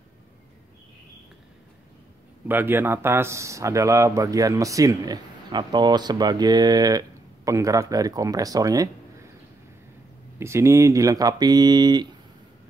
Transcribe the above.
Bagian atas adalah bagian mesin ya, atau sebagai penggerak dari kompresornya. Di sini dilengkapi